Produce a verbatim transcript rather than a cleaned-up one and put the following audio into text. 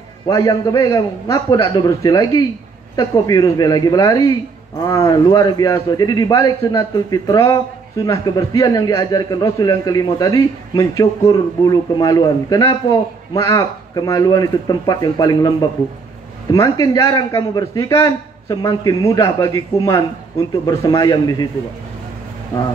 Wayang ke be kamu. Ngapo dak ada bersih lagi? Teko virus be lagi berlari. Ah, luar biasa. Jadi di balik sunnatul fitrah, sunnah kebersihan yang diajarkan Rasul yang kelima tadi, mencukur bulu kemaluan. Kenapa? Maaf, kemaluan itu tempat yang paling lembab, Bu. Semakin jarang kamu bersihkan, semakin mudah bagi kuman untuk bersemayam di situ, Pak. Ah.